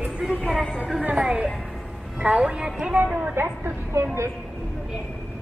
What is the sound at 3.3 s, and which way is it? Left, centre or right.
Speech, right.